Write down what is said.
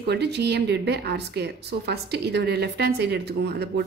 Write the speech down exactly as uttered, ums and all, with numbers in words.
Equal to G M divide by R square. So first இதோட left hand side எடுத்துக்கோங்க. அதை போட்டு.